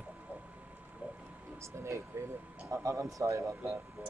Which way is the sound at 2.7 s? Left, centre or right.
Right.